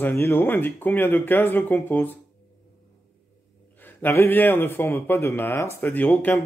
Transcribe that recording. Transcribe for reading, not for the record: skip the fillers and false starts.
Un îlot indique combien de cases le composent. La rivière ne forme pas de mare, c'est-à-dire aucun